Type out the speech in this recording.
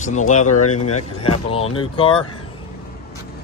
In the leather or anything that could happen on a new car.